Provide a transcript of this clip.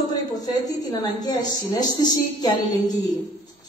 Προϋποθέτει την αναγκαία συναίσθηση και αλληλεγγύη.